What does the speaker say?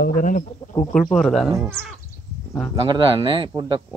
කරන්නේ කුකුල් පොහොර දාන්න. ළඟට දාන්නේ පොඩ්ඩක්.